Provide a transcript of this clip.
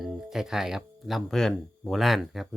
คล้ายๆครับลำเพลินโบราณครับ